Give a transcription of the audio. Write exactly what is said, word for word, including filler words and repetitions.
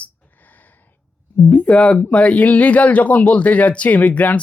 Illegal যখন বলতে যাচ্ছি ইমিগ্রান্টস।